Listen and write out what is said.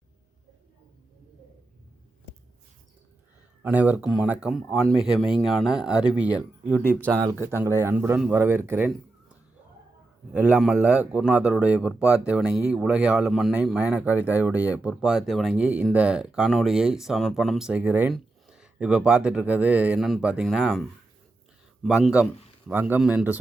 அனைவருக்கும் வணக்கம். ஆன்மீக மெய்ஞான அறிவியல் யூடியூப் சேனலுக்கு தங்களை அன்புடன் வரவேற்கிறேன். எல்லாம் அல்ல குருநாதருடைய பொற்பாதத்தை வணங்கி, உலகை ஆளும் மன்னை மயானக்காளி தாயுடைய பொற்பாதத்தை வணங்கி இந்த காணொலியை சமர்ப்பணம் செய்கிறேன். இப்போ பார்த்துட்ருக்கிறது என்னென்னு பார்த்தீங்கன்னா, வங்கம் என்று.